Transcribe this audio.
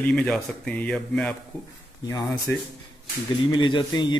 गली में जा सकते हैं। ये अब मैं आपको यहाँ से गली में ले जाते हैं। ये।